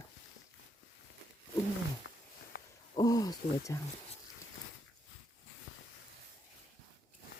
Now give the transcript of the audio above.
โอ้ โอ้ สวยจัง